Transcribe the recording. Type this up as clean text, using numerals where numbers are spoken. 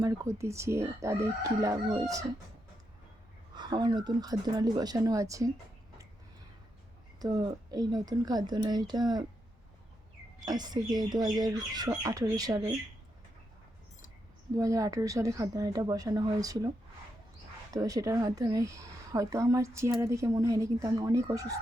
আমার ক্ষতি চেয়ে তাদের কী লাভ হয়েছে? আমার নতুন খাদ্যনালী বসানো আছে। তো এই নতুন খাদ্যনালীটা আজ থেকে 2018 সালে খাদ্যনালীটা বসানো হয়েছিল। তো সেটার মাধ্যমে হয়তো আমার চেহারা দেখে মনে হয়নি, কিন্তু আমি অনেক অসুস্থ।